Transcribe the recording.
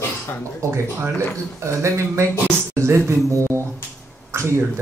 Standard. Okay, let me make this a little bit more clear.